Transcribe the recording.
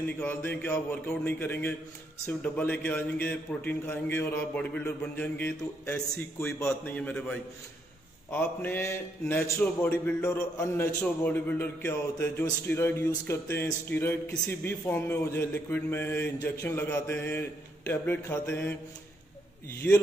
निकाल दें कि आप वर्कआउट नहीं करेंगे, सिर्फ डब्बा लेके आएंगे, प्रोटीन खाएंगे और आप बॉडी बिल्डर बन जाएंगे, तो ऐसी कोई बात नहीं है मेरे भाई। आपने natural body builder और unnatural body builder क्या होता है, जो स्टीरॉयड यूज़ करते हैं, स्टीरॉयड किसी भी फॉर्म में हो जाए, लिक्विड में है, इंजेक्शन लगाते हैं, टैबलेट खाते हैं, ये।